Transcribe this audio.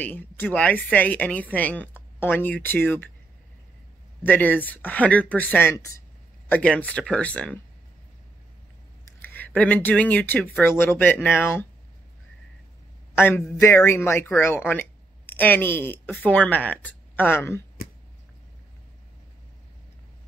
Do I say anything on YouTube that is 100% against a person? But I've been doing YouTube for a little bit now. I'm very micro on any format.